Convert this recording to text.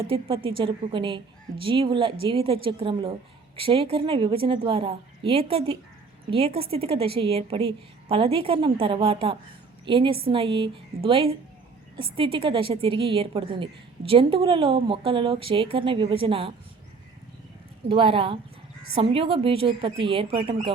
ప్రత్యుత్పత్తి జరుపుకునే జీవుల జీవిత చక్రంలో క్షయకరణ విభజన ద్వారా ఏకస్థితిక దశ ఏర్పడి ఫలదీకరణం తర్వాత ఏం చేస్తున్నాయి? ద్వైస్థితిక దశ తిరిగి ఏర్పడుతుంది. జంతువులలో, మొక్కలలో క్షయకరణ విభజన ద్వారా సంయోగ బీజోత్పత్తి ఏర్పడటం.